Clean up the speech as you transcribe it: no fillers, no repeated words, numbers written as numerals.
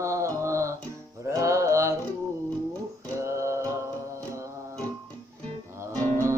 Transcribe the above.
Μαύρα ρούχα.